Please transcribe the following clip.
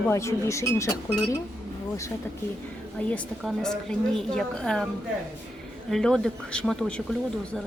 Бачу більше інших кольорів, лише такі. А є стакани скляні, як льодик, шматочок льоду. Зараз.